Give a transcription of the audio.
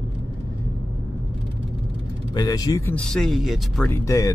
But as you can see, it's pretty dead.